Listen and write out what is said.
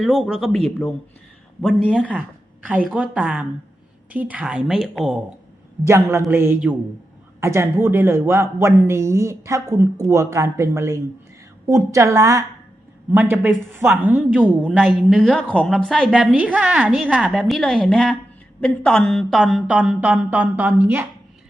ลูกแล้วก็บีบลง วันนี้ค่ะ ใครก็ตามที่ถ่ายไม่ออก ยังลังเลอยู่ อาจารย์พูดได้เลยว่า วันนี้ถ้าคุณกลัวการเป็นมะเร็ง อุจจาระ มันจะไปฝังอยู่ในเนื้อของลำไส้แบบนี้ค่ะ นี่ค่ะ แบบนี้เลยเห็นไหมฮะ เป็นตอนตอนตอนตอนตอนตอนอย่างเงี้ย